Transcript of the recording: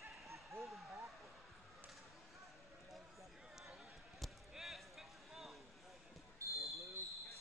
He pulled him backward. He's got the 4 blue.